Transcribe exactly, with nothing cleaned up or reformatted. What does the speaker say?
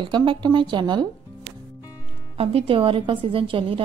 Welcome back to my channel. अभी त्योहारों का सीज़न चल ही रहा।